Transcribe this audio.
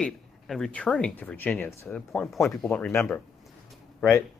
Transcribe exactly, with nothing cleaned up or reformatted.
And returning to Virginia. It's an important point people don't remember, right?